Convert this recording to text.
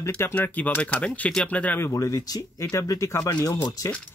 ট্যাবলেটটি আপনারা কিভাবে খাবেন সেটি আপনাদের আমি বলে দিচ্ছি। এই ট্যাবলেটটি খাবার নিয়ম হচ্ছে,